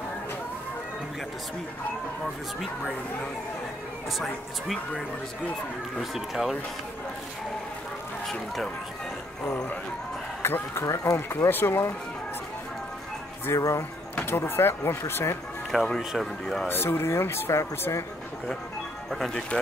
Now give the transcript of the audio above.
We got the sweet Harvest wheat bread, you know. It's like, it's wheat bread, but it's good for you. You know? Let me see the calories. See the calories. Cholesterol, 0. Total fat, 1%. Calories, 70, all right. Sodium, 5%. Okay, I can take that.